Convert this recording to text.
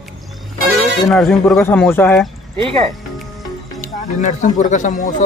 ये नरसिंहपुर का समोसा है, ठीक है, ये नरसिंहपुर का समोसा।